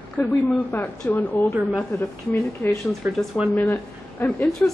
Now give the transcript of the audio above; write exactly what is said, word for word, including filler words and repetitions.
Could we move back to an older method of communications for just one minute? I'm interested.